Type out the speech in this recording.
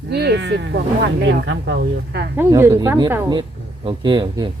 20 กว่างวดแล้ว ยืนคำเก่าอยู่ ค่ะ ยังยืนความเก่า นิดโอเคโอเค